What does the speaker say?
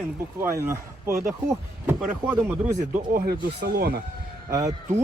Буквально по даху. І переходимо, друзі, до огляду салона. Тут.